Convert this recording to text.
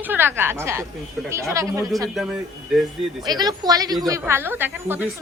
300 টাকা। আচ্ছা, 300 টাকা। 300 টাকা মজুরির দামে ড্রেস দিয়ে দিছি। এগুলো কোয়ালিটি খুবই ভালো, দেখেন কত।